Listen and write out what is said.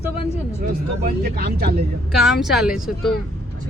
તો બંધ છે ને? રસ્તો બંધ છે, કામ ચાલે છે. કામ ચાલે છે તો.